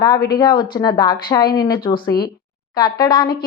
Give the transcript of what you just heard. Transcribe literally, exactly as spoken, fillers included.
హడావిడిగా వచ్చిన దాక్షాయణిని చూసి కట్టడానికి.